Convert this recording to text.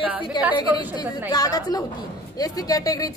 SC विकास करू कॅटेगरीची शकत नाही का? जागाच नव्हती. SC category.